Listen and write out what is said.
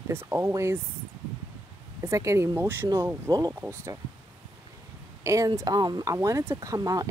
There's always, it's like an emotional roller coaster. And I wanted to come out.